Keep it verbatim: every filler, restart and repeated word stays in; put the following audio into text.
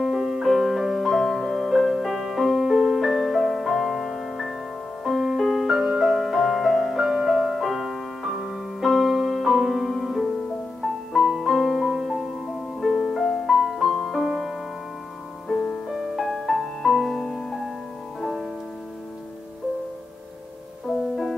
(no speech)